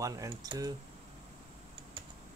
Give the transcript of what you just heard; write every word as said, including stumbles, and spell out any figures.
One and two.